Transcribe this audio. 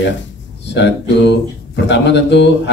Ya, satu pertama tentu.